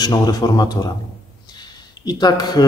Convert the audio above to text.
Reformatorami. I tak.